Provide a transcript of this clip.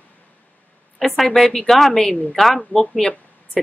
It's like, baby, God made me. God woke me up.